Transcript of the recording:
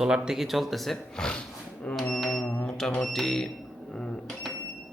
Solar থেকে চলতেছে মোটামুটি।